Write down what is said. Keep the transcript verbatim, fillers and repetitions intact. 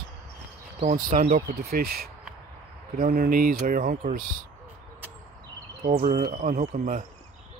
Don't stand up with the fish. Go down your knees or your hunkers. Go over unhook 'em, ma.